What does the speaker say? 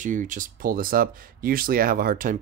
You just pull this up. Usually I have a hard time